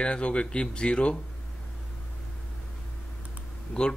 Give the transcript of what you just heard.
Okay, keep 0. Go